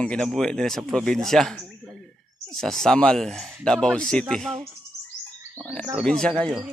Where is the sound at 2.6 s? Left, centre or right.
Centre.